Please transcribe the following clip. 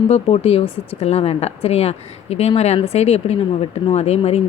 ரொம்ப போட்டு யோசிச்சுக்கலாம் வேண்டாம், சரியா? இதே மாதிரி அந்த சைடு எப்படி நம்ம வெட்டணும் அதே மாதிரி.